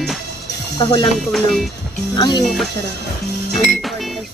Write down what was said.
Pahulam ko ng ang imo kutsara. Ang.